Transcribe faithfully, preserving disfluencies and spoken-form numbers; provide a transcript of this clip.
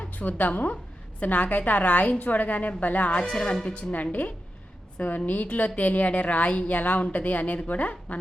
చూద్దాము. సో నాకైతే ఆ రాయిని చూడగానే భలే ఆశ్చర్యం అనిపించిందండి. సో నీటిలో తేలియాడే రాయి ఎలా ఉంటుంది అనేది కూడా మనం.